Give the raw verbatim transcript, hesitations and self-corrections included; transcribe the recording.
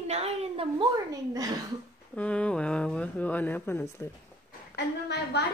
Nine in the morning though. Oh, well, well, go on airplane and sleep. And then my body.